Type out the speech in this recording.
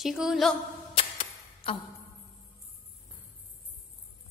Gigolo. Au.